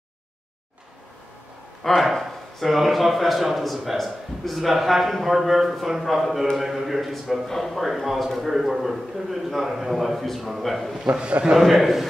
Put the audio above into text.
All right, so I'm going to talk fast, y'all have to listen fast. This is about hacking hardware for fun and profit, though I make no guarantees about the profit part. Your miles are very hardware prohibited, do not inhale light fuse run away. Okay.